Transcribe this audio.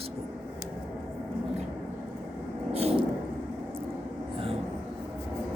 Po.